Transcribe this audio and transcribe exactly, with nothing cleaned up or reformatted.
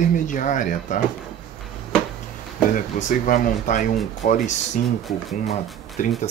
Intermediária, tá? Por exemplo, você vai montar aí um Core i cinco com uma trinta.